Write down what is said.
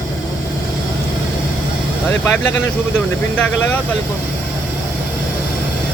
তাহলে পাইপ লাগানোর সুবিধা হবে না, পিনটা আগে লাগাও তাহলে।